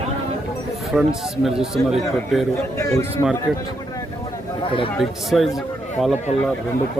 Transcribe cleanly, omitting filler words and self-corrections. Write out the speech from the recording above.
Friends, మీరు చూస్తున్నారు ఈ పెబ్బేరు బుల్స్ మార్కెట్. ఇక్కడ బిగ్ సైజ్ పాలపల్ల రెండు.